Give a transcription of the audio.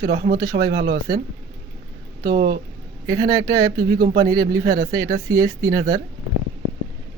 রহমতে সবাই ভালো আছেন। তো এখানে একটা পিভি কোম্পানির এমপ্লিফায়ার আছে, এটা CS 3000।